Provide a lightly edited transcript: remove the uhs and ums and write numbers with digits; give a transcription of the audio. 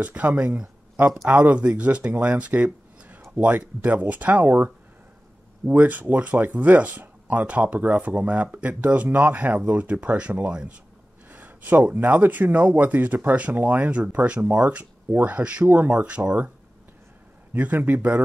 Coming up out of the existing landscape, like Devil's Tower, which looks like this on a topographical map. It does not have those depression lines. So now that you know what these depression lines or depression marks or hachure marks are, you can be better